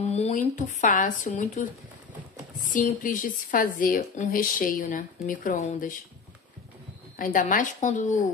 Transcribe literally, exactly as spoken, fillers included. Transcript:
Muito fácil, muito simples de se fazer um recheio, né, no micro-ondas. Ainda mais quando